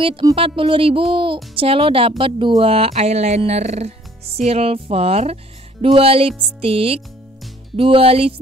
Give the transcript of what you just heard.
Duit 40.000 Celo dapat 2 eyeliner silver, 2 lipstick, 2 lip.